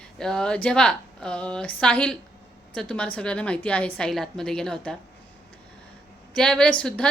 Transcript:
जेव्हा साहिलचं तुम्हाला सगळ्यांना माहिती आहे, साहिल आतमध्ये गेला होता, त्यावेळेससुद्धा.